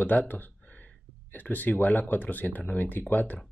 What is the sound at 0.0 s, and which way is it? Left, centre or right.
Speech, left.